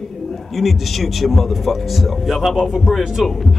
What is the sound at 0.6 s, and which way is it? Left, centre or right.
Speech, centre.